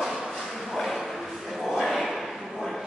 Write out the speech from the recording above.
Good boy. Good boy. Good boy.